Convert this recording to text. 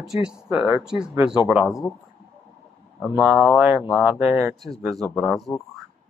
Čist bezobrazluk. Mala je, mlada je, čist bezobrazluk.